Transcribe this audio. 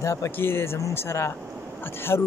دا پکې دی زمونږ سره اطهر.